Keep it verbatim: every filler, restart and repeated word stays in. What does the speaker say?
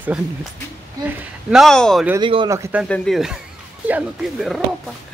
¿Qué? No, le digo los que están entendidos. Ya no tiene ropa.